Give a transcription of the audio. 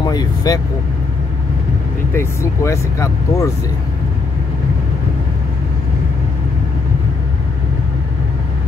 Uma Iveco 35S14.